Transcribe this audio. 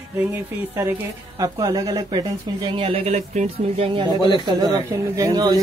रहेंगे। फिर इस तरह के आपको अलग अलग पैटर्न्स मिल जाएंगे, अलग अलग प्रिंट्स मिल जाएंगे, अलग अलग कलर ऑप्शन मिल जाएंगे। और